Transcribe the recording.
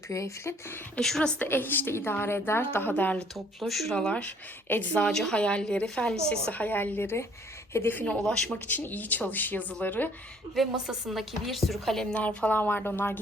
Yapıyor Eflin. Şurası da işte idare eder. Daha derli toplu. Şuralar eczacı hayalleri, fen Lisesi hayalleri, hedefine ulaşmak için iyi çalış yazıları ve masasındaki bir sürü kalemler falan vardı. Onlar.